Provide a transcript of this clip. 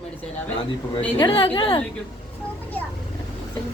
മേടിച്ചു തരാവേ. ആദ്യം ഇപ്പൊ മേടിച്ചു. ഇങ്ങോട്ട് നോക്ക്.